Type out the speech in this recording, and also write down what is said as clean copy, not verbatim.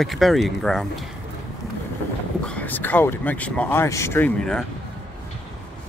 Burying ground. God, it's cold, it makes my eyes stream, you know.